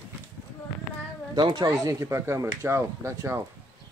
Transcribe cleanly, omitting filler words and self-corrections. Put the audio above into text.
Dá um tchauzinho aqui pra câmera. Tchau, dá tchau.